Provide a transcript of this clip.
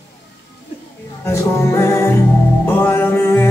Comer, ojalá me hubiera.